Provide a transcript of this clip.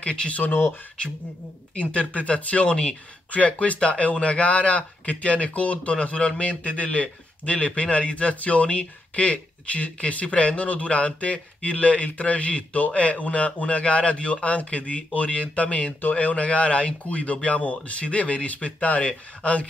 Che ci sono interpretazioni, cioè questa è una gara che tiene conto naturalmente delle penalizzazioni che si prendono durante il tragitto. È una gara anche di orientamento, è una gara in cui si deve rispettare anche.